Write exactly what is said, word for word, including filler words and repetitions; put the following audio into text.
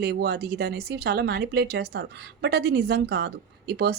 లేవు, అది ఇది అనేసి చాలా మ్యానిపులేట్ చేస్తారు. బట్ అది నిజం కాదు. ఈ పర్సన్.